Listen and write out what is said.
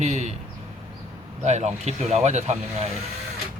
ที่ ได้ลองคิดดูแล้วว่าจะทำยังไง